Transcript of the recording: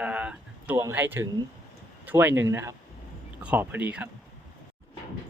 ตวงให้ถึง ถ้วยหนึ่งนะครับ ขอบพอดีครับ